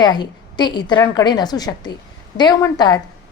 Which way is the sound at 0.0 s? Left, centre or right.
Centre.